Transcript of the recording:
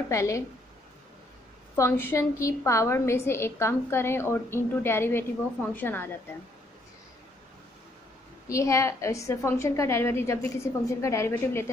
पहले फंक्शन की पावर में से एक कम करें और into derivative of function आ जाता है। ये है इस फंक्शन का डेरिवेटिव। जब भी किसी फंक्शन का डेरिवेटिव लेते हैं।